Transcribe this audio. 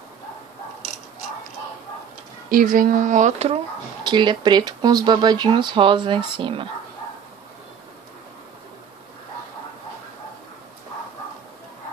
E vem um outro que ele é preto com os babadinhos rosa em cima.